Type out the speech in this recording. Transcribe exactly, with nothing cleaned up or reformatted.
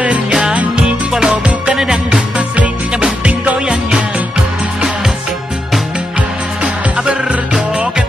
Bernyanyi walau bukan dangdut asli, yang penting goyangnya asik. Berjoget.